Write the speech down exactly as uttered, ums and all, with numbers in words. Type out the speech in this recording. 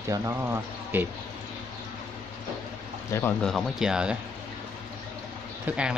Cho nó kịp để mọi người không có chờ á. Thức ăn.